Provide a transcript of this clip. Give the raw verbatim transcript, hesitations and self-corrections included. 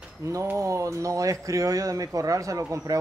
No, no es criollo de mi corral, se lo compré a